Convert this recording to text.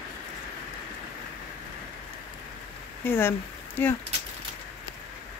Hey then. Yeah.